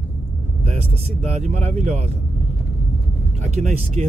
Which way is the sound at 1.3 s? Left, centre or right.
Right.